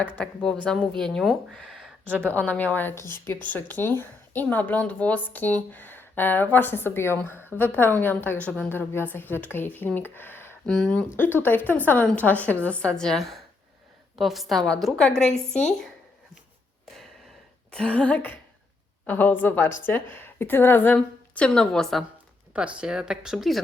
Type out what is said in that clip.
Tak było w zamówieniu, żeby ona miała jakieś pieprzyki. I ma blond włoski. Właśnie sobie ją wypełniam, także będę robiła za chwileczkę jej filmik. I tutaj w tym samym czasie w zasadzie powstała druga Gracie. Tak. O, zobaczcie. I tym razem ciemnowłosa. Patrzcie, ja tak przybliżę.